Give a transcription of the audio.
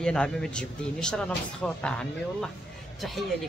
يا نعم ما تجبدينيش، رانا مسخوطه عمي والله. تحية لك.